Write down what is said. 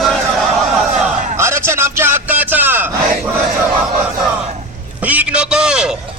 आरक्षण आमच्या हक्काचा, भीक नको.